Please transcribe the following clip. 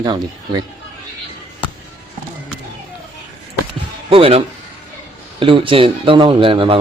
ထောင်ဒီ အိုကေ ပို့မယ်နော်။ အလှူရှင် 30000 လှူလိုက်မယ်။